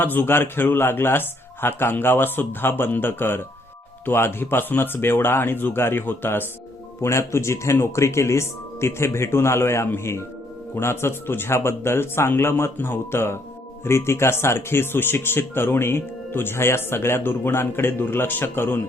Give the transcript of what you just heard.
जुगार खेळू लागलास, हा कांगावा सुद्धा बंद कर. तू आधीपासूनच बेवडा आणि जुगारी होतास. पुण्यात तू जिथे नोकरी केलीस तिथे भेटून आलोय आम्ही. कुणाचंच तुझ्याबद्दल चांगलं मत नव्हतं. रितिकासारखी सुशिक्षित तरुणी तुझ्या या सगळ्या दुर्गुणांकडे दुर्लक्ष करून.